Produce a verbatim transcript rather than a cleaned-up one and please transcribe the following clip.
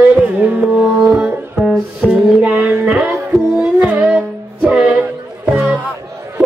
も知らなくなっちゃった。